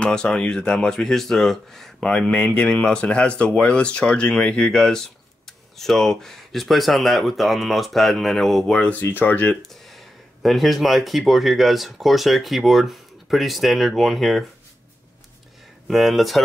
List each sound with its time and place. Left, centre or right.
0.0 s speech: centre
9.0 s speech: left
9.6 s speech: centre
15.9 s speech: centre